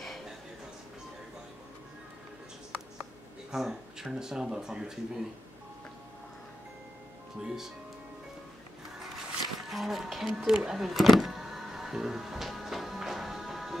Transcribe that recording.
Oh, turn the sound off on the TV. Please. I can't do everything. Yeah.